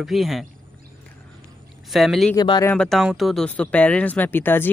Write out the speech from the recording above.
भी हैं। फैमिली के बारे में बताऊं तो दोस्तों पेरेंट्स में पिताजी।